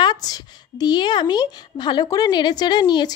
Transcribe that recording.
দিয়ে আমি ভালো করে নেড়ে চেড়ে নিয়েছি।